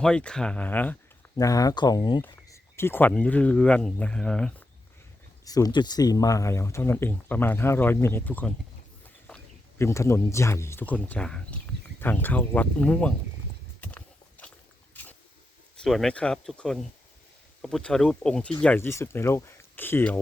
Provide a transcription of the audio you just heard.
ห้อยขานะฮะของ พี่ขวัญเรือนนะฮะ 0.4 ไมล์เท่านั้นเองประมาณ 500 เมตรทุกคน ริมถนนใหญ่ทุกคนจ้า ทางเข้าวัดม่วง สวยไหมครับทุกคน พระพุทธรูปองค์ที่ใหญ่ที่สุดในโลกเขียว